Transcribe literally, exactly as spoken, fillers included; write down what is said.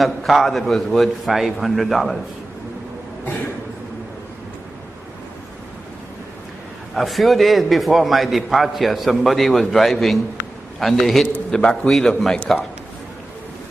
A car that was worth five hundred dollars. A few days before my departure, somebody was driving and they hit the back wheel of my car.